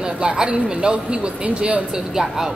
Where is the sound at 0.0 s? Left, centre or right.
Centre.